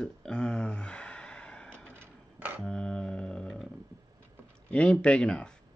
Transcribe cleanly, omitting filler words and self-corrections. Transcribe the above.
It ain't big enough.